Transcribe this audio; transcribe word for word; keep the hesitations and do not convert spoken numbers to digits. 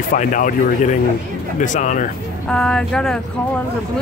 Find out you were getting this honor? Uh, I got a call out of the blue.